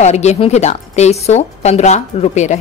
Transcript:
और गेहूं के दाम 2315 रुपए रहे।